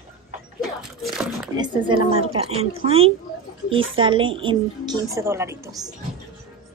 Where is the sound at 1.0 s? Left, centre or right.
Centre.